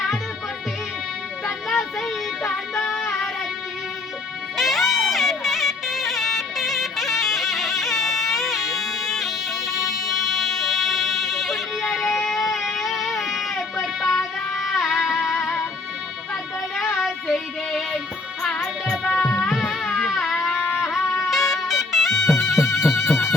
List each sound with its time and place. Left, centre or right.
1.7 s music: centre
4.5 s music: centre
17.0 s music: centre
20.1 s a sound: centre
20.8 s music: centre